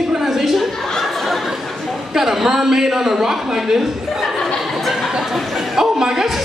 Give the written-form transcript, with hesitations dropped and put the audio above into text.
Synchronization? Got a mermaid on a rock like this. Oh my gosh, she's